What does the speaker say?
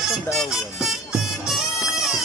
Da'ö.